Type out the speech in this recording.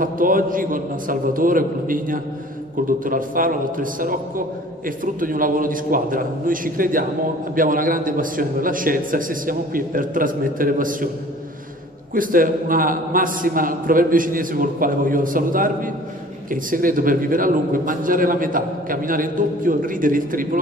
Fatto oggi con Salvatore, con Lavinia, col dottor Alfaro, la dottoressa Rocco, è frutto di un lavoro di squadra. Noi ci crediamo, abbiamo una grande passione per la scienza e se siamo qui è per trasmettere passione. Questa è una massima, un proverbio cinese col quale voglio salutarvi, che il segreto per vivere a lungo è mangiare la metà, camminare il doppio, ridere il triplo.